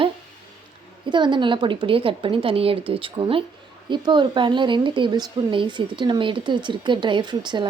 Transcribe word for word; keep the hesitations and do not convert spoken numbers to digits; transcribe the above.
இதை வந்து நல்லா பொடி பொடியாக கட் பண்ணி தனியாக எடுத்து வச்சுக்கோங்க. இப்போ ஒரு பேனில் ரெண்டு டேபிள் ஸ்பூன் நெய் சேர்த்துட்டு நம்ம எடுத்து வச்சுருக்க ட்ரை ஃப்ரூட்ஸ் எல்லாம்.